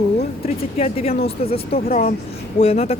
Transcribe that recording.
35,90 за 100 грам. Ой, вона так.